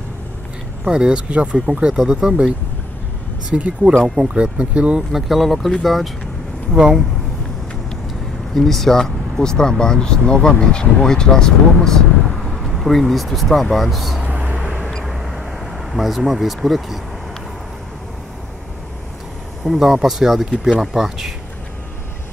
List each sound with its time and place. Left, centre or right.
0.8 s speech: centre
3.5 s speech: right
4.1 s speech: centre
4.4 s speech: right
5.1 s speech: centre
6.7 s speech: centre
8.5 s speech: centre
14.2 s vehicle: right
15.0 s vehicle: centre
15.9 s speech: centre
19.6 s speech: centre